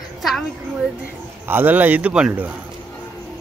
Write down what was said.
சாமி கும்பிடுறது. அதெல்லாம் இது பண்ணிவிடுவேன்.